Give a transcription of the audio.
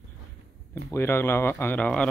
Voy a ir a grabar.